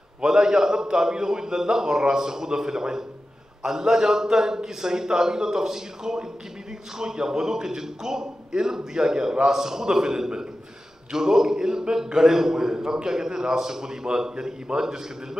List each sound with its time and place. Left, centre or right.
0.2 s a man's voice: right